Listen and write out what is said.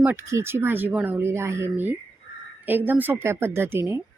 मटकीची भाजी बनवलेली आहे मी एकदम सोप्या पद्धतीने.